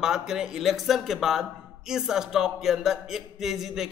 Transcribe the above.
बात करें इलेक्शन के बाद इस स्टॉक के अंदर एक तेजी।